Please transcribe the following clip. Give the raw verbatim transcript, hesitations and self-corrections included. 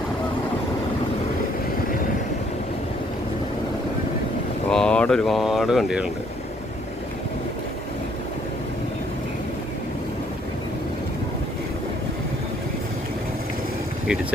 ഒരുപാട് ഒരുപാട് വണ്ടികളുണ്ട്. ഇടിച്ച.